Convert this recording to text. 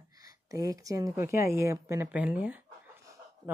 तो एक चेन को क्या ये मैंने पहन लिया।